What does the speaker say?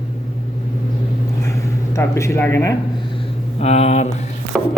তার বেশি লাগে না। আর।